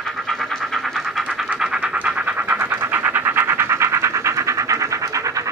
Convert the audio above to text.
(no speech)